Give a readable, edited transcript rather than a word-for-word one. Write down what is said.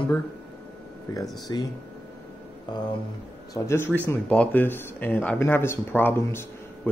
Number for you guys to see. So I just recently bought this and I've been having some problems.